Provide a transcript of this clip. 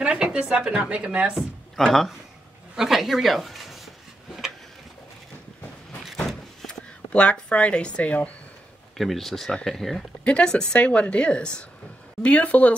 Can I pick this up and not make a mess? Uh-huh. Okay, here we go. Black Friday sale. Give me just a second here. It doesn't say what it is. Beautiful little